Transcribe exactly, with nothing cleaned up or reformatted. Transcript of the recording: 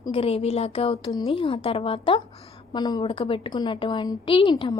Gravy లాగా అవుతుంది. ఆ తర్వాత మనం ఉడకబెట్టుకున్నటువంటి టమాటా.